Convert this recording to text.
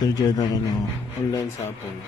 Dyan ng ano, online sabong.